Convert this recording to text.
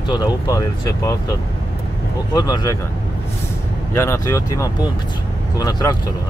To da upali ili će paliti, odmah žeganje. Ja na Toyota imam pumpicu, ko na traktoru.